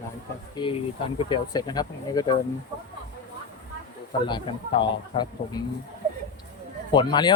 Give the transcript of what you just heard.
หลังจากที่ทานก๋วยเตี๋ยวเสร็จนะครับอันนี้ก็เดิน ดูตลาดกันต่อครับผม ฝนมาแล้ว